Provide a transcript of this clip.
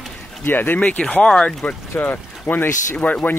Yeah, they make it hard, but when